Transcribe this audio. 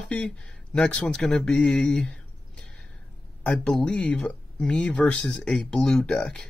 Next one's going to be, I believe, me versus a blue deck.